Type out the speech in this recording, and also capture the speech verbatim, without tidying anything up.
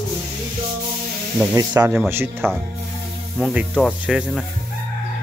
Đừng cái san cho mà xít thả muốn cái to chế thế này.